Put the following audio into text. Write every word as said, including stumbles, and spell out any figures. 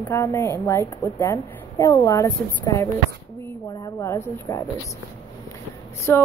Comment and like with them. They have a lot of subscribers. We want to have a lot of subscribers. So.